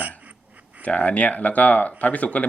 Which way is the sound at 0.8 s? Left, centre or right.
Left.